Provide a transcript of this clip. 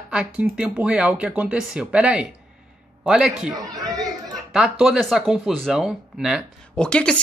Aqui em tempo real o que aconteceu. Pera aí. Olha aqui. Tá toda essa confusão, né? O que que